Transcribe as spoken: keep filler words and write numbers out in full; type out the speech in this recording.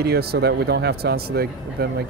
Video so that we don't have to answer the, them.